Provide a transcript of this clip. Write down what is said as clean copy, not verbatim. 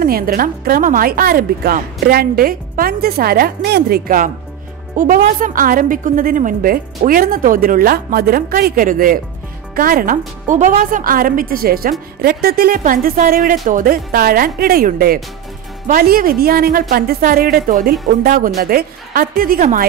നിയന്ത്രണം ക്രമമായി ആരംഭിക്കാം. 2. പഞ്ചസാര നിയന്ത്രിക്കാം. ഉപവാസം ആരംഭിക്കുന്നതിന് മുൻപ് ഉയർന്ന തോതിലുള്ള മധുരം കഴിക്കരുത്. കാരണം ഉപവാസം ആരംഭിച്ച ശേഷം രക്തത്തിലെ പഞ്ചസാരയുടെ തോത് താഴാൻ ഇടയുണ്ട്. വലിയ വ്യതിയാനങ്ങൾ പഞ്ചസാരയുടെ തോതിൽ ഉണ്ടാകുന്നത് അത്യധികമായ